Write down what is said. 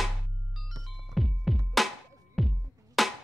(no speech)